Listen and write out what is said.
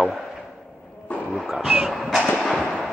Łukasz.